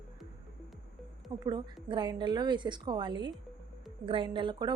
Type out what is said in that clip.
ఇప్పుడు గ్రైండర్లో వేసేసుకోవాలి. గ్రైండర్లో కూడా.